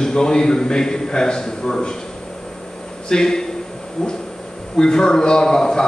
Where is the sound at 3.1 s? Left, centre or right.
Centre.